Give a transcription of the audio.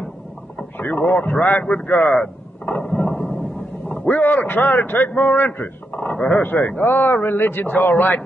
She walks right with God. We ought to try to take more interest, for her sake. Oh, religion's all right.